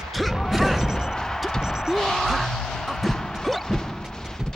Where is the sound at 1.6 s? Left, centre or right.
Centre.